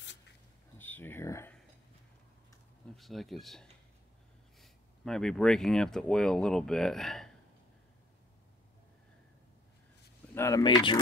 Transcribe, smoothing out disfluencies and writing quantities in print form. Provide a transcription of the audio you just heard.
Let's see here. Looks like it's might be breaking up the oil a little bit, but not a major